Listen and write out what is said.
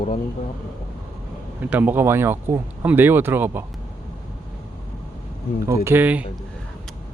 뭐라는 거야? 일단 뭐가 많이 왔고 한번 네이버 들어가 봐. 오케이. 잘 돼.